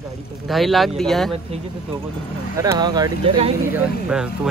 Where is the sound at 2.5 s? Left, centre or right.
Centre.